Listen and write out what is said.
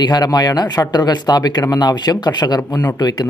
പരിഹാരമായാണ് ഷട്ടറുകൾ സ്ഥാപിക്കണമെന്ന ആവശ്യം കർഷകർ മുന്നോട്ട് വയ്ക്കുന്നത്.